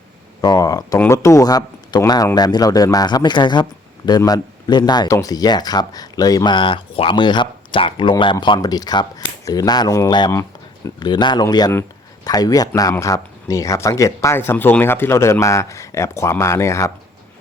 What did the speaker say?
ก็ตรงรถตู้ครับ ตรงหน้าโรงแรมที่เราเดินมาครับไม่ไกลครับ เดินมาเล่นได้ตรงสี่แยกครับ เลยมาขวามือครับ จากโรงแรมพรประดิษฐ์ครับ หรือหน้าโรงแรม หรือหน้าโรงเรียนไทยเวียดนามครับนี่ครับ สังเกตป้ายซัมซุงนะครับที่เราเดินมาแอบขวามาเนี่ยครับ